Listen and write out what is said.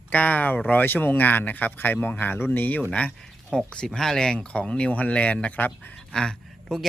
900 ชั่วโมงงานนะครับ ใครมองหารุ่นนี้อยู่นะ 65 แรงของ New Holland นะครับอ่ะทุก